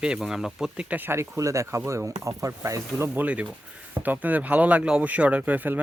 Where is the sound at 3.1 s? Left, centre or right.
Centre.